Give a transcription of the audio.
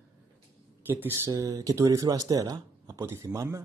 και του Ερυθρού Αστέρα, από ό,τι θυμάμαι.